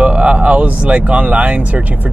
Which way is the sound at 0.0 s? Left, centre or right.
Right.